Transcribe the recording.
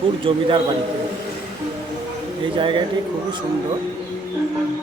জমিদার বাড়িতে। এই জায়গাটি খুবই সুন্দর।